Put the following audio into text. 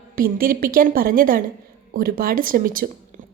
പിന്തിരിപ്പിക്കാൻ പറഞ്ഞതാണ്. ഒരുപാട് ശ്രമിച്ചു.